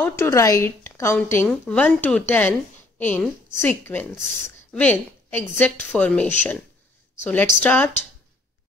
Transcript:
How to write counting 1 to 10 in sequence with exact formation. So let's start.